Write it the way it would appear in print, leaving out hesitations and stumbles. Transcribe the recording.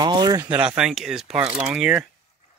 Smaller that I think is part long ear.